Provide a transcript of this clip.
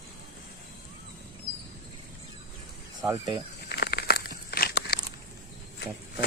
Salt, pepper.